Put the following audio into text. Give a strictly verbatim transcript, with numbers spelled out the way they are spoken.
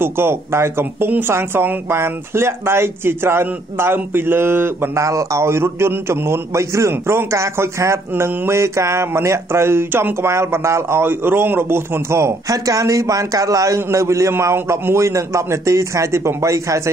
ទួលគោកដែលកំពុងសាងសង់បានធ្លាក់ដែកជាច្រើនដើមពីលើបណ្ដាលឲ្យរថយន្តចំនួនបីគ្រឿងរងការខូចខាតនិងមេការម្នាក់ត្រូវចំក្បាលបណ្ដាលឲ្យរងរបួសធ្ងន់ធ្ងរ។ ហេតុការណ៍នេះបានកើតឡើងនៅវេលាម៉ោងដប់មួយនិងដប់នាទីថ្ងៃទីប្រាំបីខែសី